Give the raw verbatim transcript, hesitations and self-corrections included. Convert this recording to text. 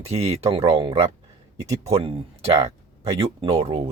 ที่ต้องรองรับอิทธิพลจากพายุโนรู